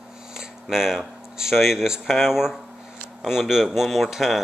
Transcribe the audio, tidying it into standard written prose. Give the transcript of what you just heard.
Now, show you this power. I'm going to do it one more time.